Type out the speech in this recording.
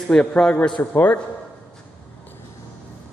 A progress report.